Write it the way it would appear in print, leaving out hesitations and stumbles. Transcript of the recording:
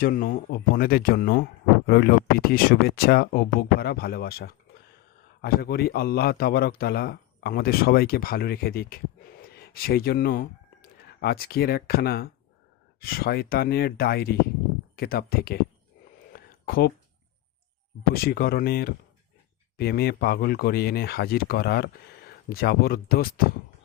জন্য ও বোনেদের জন্য রইল প্রীতি, শুভেচ্ছা ও বুক ভরা ভালোবাসা। আশা করি আল্লাহ তাবারক তালা আমাদের সবাইকে ভালো রেখে দিক। সেই জন্য আজকের একখানা শয়তানের ডায়েরি কেতাব থেকে খুব বশীকরণের প্রেমে পাগল করে এনে হাজির করার জবরদস্ত।